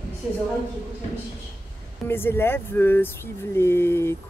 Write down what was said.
Ces oreilles qui écoutent la musique. Mes élèves suivent les